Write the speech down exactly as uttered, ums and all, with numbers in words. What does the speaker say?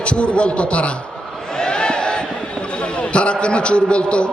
চোর বলতো তারা। তারা কেন চোর বলতো?